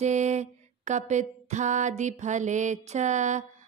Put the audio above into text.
कपित्थादिफले च।